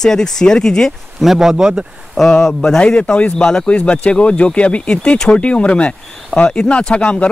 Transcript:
से अधिक शेयर कीजिए। मैं बहुत बहुत बधाई देता हूँ इस बालक को, इस बच्चे को, जो कि अभी इतनी छोटी उम्र में इतना अच्छा काम कर।